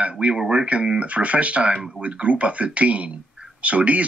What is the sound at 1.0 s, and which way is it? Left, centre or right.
Speech, right.